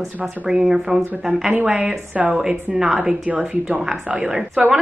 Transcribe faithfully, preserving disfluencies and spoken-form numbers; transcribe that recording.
Most of us are bringing our phones with them anyway, so it's not a big deal if you don't have cellular. So I wanna